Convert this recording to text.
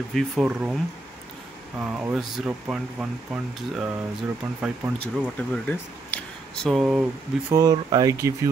V4 ROM, OS 0.1.0.5.0, whatever it is. So before I give you